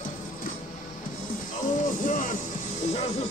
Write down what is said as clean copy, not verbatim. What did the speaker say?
I'm almost done. Just a